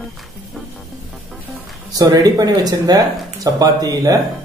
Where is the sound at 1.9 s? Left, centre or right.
Right.